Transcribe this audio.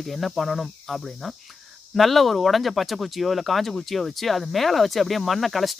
என்ன பண்ணணும் அப்படின்னா, நல்ல ஒரு உடஞ்ச பச்சை குச்சியோ இல்லை காஞ்ச குச்சியோ வச்சு அது மேலே வச்சு அப்படியே மண்ணை கலச்சிட்டே.